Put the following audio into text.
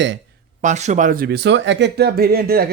512 GB. So এক একটা ভেরিয়েন্টের এক।